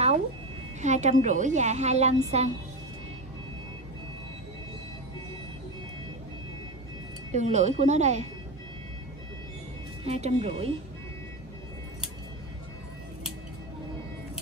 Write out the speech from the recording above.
250 dài 25 cm. Đường lưỡi của nó đây, 250.